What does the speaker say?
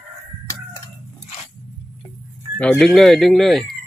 เอาดึงเลยดึงเลย